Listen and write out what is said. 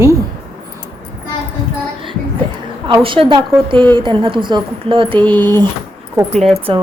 औषध दाखवते त्यांना तुझं कुठलं ते खोकल्याचं.